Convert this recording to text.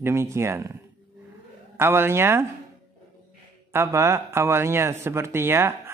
Demikian. Awalnya apa? Awalnya seperti ya.